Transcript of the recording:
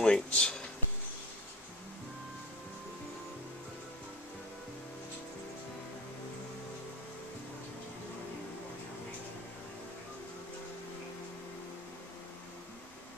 Points.